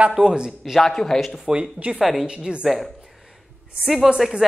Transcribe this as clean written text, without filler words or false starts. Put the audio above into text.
14, já que o resto foi diferente de zero. Se você quiser